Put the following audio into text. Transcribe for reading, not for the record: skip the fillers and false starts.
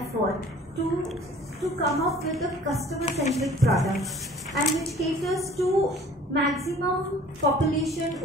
Effort to come up with a customer-centric product and which caters to maximum population.